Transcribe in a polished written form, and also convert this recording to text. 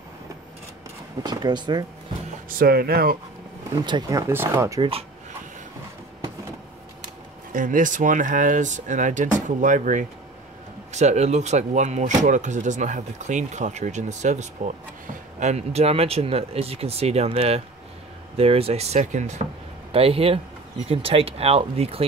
which it goes through. So now I'm taking out this cartridge, and this one has an identical library, except it looks like one more shorter because it does not have the clean cartridge in the service port. And did I mention that, as you can see down there, there is a second bay here? You can take out the clean